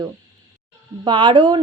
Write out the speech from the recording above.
12।